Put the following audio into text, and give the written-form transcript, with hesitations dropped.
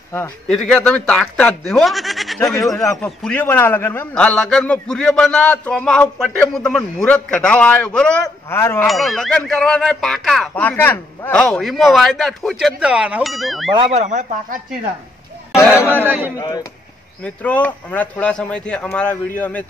હા. એટલે કે તમે તાકતા જ નહીં હો. પૂરીઓ બનાવ લગનમાં એમ ને? આ લગનમાં પૂરીઓ બના, ચોમાસું પટે હું તમને મુહૂર્ત કઢાવા આવ્યો, બરોબર? હારું. આપડે લગન કરવાના પાકા. પાકા. હવ, ઈમો વાયદા ઠોચે જ જવાના. હું કીધું? બરાબર, અમારે પાકા જ છે ના. મિત્રો, હમણાં થોડા સમયથી અમારા વિડીયો અમે